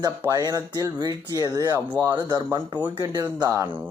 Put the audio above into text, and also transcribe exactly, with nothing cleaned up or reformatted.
பயணத்தில் வீழ்த்தியது. அவ்வாறு தர்மன் போய்க் கொண்டிருந்தான்.